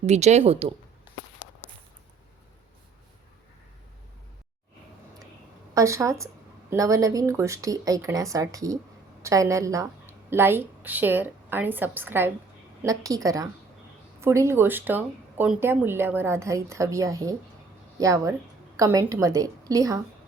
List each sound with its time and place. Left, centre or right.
0.0 s speech: right
5.7 s a woman's voice: centre